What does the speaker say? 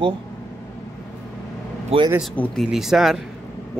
Puedes utilizar.